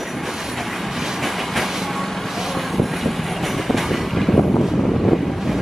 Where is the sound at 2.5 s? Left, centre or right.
Centre.